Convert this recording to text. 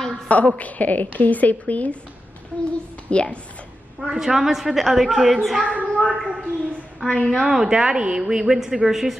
Okay. Can you say please? Please. Yes. Pajamas for the other kids. We got some more cookies. I know, Daddy. We went to the grocery store.